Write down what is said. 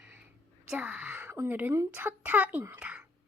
자, 오늘은 첫 화입니다.